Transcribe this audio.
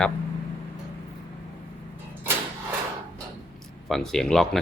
ครับ ฟังเสียงล็อกนะ